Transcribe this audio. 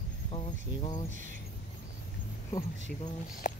ゴシゴシ。ゴシゴシ。